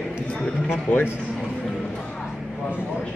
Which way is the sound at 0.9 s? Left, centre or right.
Left.